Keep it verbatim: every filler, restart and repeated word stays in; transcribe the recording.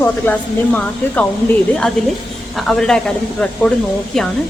Fourth ക്ലാസ്സിന്റെ mark count ചെയ്ത് അതിൽ അവരുടെ അക്കാഡമിക് റെക്കോർഡ് നോക്കിയാണ്.